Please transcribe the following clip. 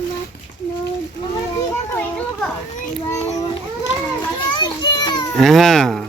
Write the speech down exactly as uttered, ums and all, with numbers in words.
হ্যাঁ।